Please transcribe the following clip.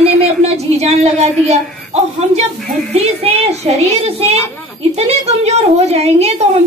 में अपना जी जान लगा दिया। और हम जब बुद्धि से, शरीर से इतने कमजोर हो जाएंगे तो हम।